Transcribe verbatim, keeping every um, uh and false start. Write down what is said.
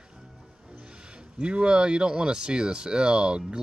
You, uh, you don't want to see this. Oh,